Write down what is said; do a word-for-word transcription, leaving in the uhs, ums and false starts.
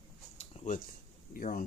with your own.